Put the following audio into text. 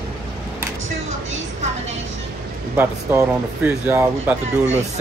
Two of these combinations. We about to start on the fish, y'all. We about to do a little.